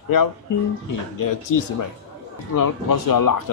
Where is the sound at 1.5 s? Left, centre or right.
Left.